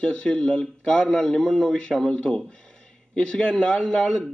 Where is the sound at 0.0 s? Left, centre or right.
Left.